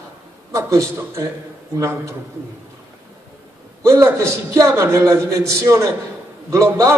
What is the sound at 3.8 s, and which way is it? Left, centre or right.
A man's voice, right.